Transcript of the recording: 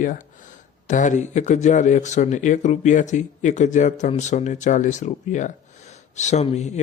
ધારી 1101 રૂપિયાથી 1340 રૂપિયા. સમી.